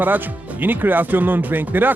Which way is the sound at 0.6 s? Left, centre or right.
Right.